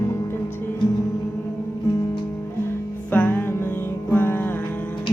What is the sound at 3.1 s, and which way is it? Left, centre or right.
Music, left.